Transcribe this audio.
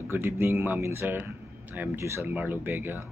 Good evening, ma'am and sir. I am Jusan Marlo Vega.